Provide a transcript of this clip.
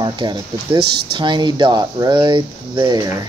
Mark at it, but this tiny dot right there.